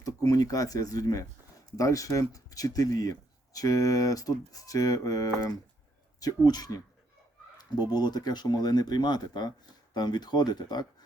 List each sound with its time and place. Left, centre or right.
0.0 s speech: left
7.9 s speech: left